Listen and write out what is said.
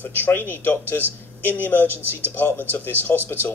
For trainee doctors in the emergency department of this hospital.